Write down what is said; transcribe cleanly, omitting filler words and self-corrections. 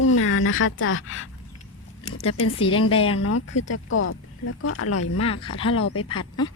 ทุ่งนานะคะจะเป็นสีแดงๆเนาะคือจะกรอบแล้วก็อร่อยมากค่ะ ถ้าเราไปผัดเนาะ